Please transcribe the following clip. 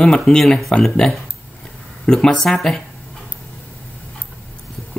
Mặt nghiêng này, phản lực đây, lực ma sát đây.